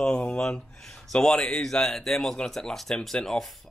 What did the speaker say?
Oh man. So what it is, Damo's going to take the last 10% off.